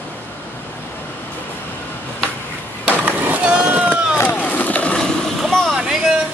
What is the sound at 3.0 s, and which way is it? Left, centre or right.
Skateboard, right.